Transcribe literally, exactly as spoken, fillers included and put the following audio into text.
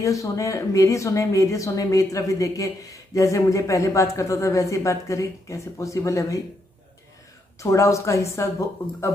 सुने, मेरी सुने, मेरी सुने, मेरी तरफ ही देखे, जैसे मुझे पहले बात करता था वैसे ही बात करे, कैसे पॉसिबल है भाई? थोड़ा उसका हिस्सा।